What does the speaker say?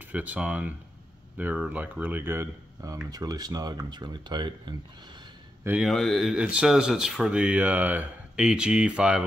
Fits on there like really good. It's really snug and it's really tight, and you know, it says it's for the HE5.